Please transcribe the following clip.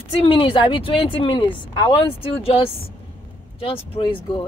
15 minutes, I be 20 minutes. I want still just praise God.